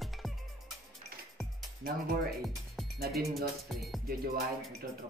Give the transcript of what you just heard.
Number 8, Nadine Lustre, jojowain o totropahin?